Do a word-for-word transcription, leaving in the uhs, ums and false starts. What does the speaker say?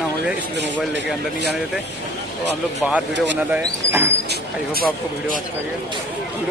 हो जाए, इसलिए मोबाइल लेके अंदर नहीं जाने देते। तो हम लोग बाहर वीडियो बना रहे हैं। I hope आपको वीडियो अच्छा लगेगा।